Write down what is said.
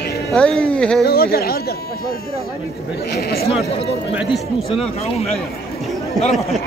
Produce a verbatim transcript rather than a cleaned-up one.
اي هي. اسمع، ما عنديش فلوس أنا، تعاون معايا.